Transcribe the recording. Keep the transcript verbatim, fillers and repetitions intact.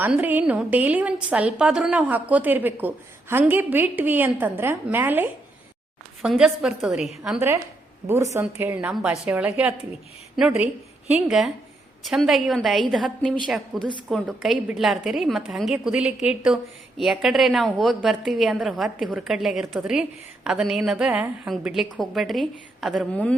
ಅಂದ್ರೆ ಏನು, ಡೈಲಿ ಒಂದು ಸ್ವಲ್ಪ ಆದರೂ ನಾವು ಹಾಕ್ಕೋತಿರ್ಬೇಕು. ಹಾಗೆ ಬಿಟ್ವಿ ಅಂತಂದ್ರೆ ಮ್ಯಾಲೆ ಫಂಗಸ್ ಬರ್ತದ್ರಿ. ಅಂದ್ರೆ ಬೂರ್ಸ್ ಅಂತ ಹೇಳಿ ನಮ್ಮ ಭಾಷೆ ಒಳಗೆ ಹೇಳ್ತೀವಿ ನೋಡ್ರಿ. ಹಿಂಗೆ ಚೆಂದಾಗಿ ಒಂದು ಐದು ಹತ್ತು ನಿಮಿಷ ಕುದಿಸ್ಕೊಂಡು ಕೈ ಬಿಡ್ಲಾರ್ದಿರಿ. ಮತ್ತು ಹಾಗೆ ಕುದಿಲಿಕ್ಕೆ ಇಟ್ಟು ಯಾಕಡ್ರೆ ನಾವು ಹೋಗಿ ಬರ್ತೀವಿ ಅಂದ್ರೆ ಹೊತ್ತಿ ಹುರ್ಕಡ್ಲ್ಯಾಗ ಇರ್ತದ್ರಿ. ಅದನ್ನೇನದ ಹಂಗೆ ಬಿಡ್ಲಿಕ್ಕೆ ಹೋಗ್ಬೇಡ್ರಿ. ಅದ್ರ ಮುಂದೆ.